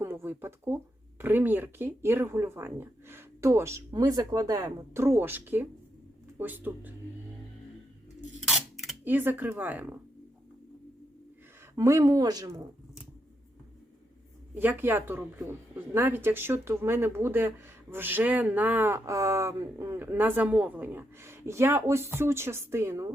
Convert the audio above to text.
Випадку примірки і регулювання. Тож ми закладаємо трошки ось тут і закриваємо. Ми можемо, як я то роблю, навіть якщо то в мене буде вже на замовлення, я ось цю частину.